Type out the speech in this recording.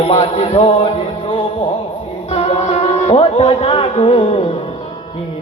মাটি ধরে তো বংশী দিয়া। ও দাদা গো, কি।